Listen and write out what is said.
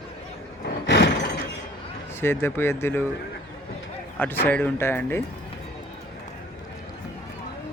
సేద్యపు ఎద్దులు అటు సైడ్ ఉంటాయండి.